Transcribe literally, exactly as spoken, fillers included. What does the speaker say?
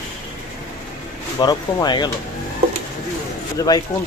বরফ কম হয়ে গেল যে ভাই কোন।